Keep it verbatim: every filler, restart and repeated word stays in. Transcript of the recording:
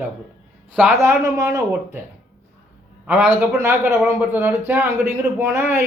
சாதாரணமான ஒருத்தன் அவன். அதுக்கப்புறம் நகைக்கடை விளம்பரத்தை நடித்தான், அங்கிட்டு இங்கிட்டு போனான்.